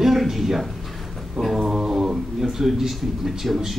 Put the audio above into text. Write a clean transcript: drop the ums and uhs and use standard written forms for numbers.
Энергия, это действительно тема.